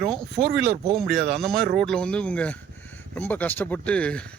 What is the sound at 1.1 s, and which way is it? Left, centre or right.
Speech, right.